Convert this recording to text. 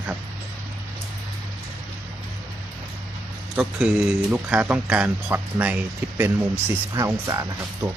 ครับ ก็คือลูกค้าต้องการ pot ในที่เป็นมุม 45 องศานะครับ ตัว